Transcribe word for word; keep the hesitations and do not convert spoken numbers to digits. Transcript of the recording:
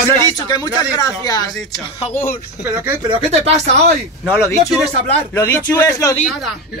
Lo dicho, que muchas Lo dicho, gracias. Lo dicho. Agur. ¿Pero qué, pero qué te pasa hoy? No, lo dicho. No quieres hablar. Lo dicho no es lo dicho.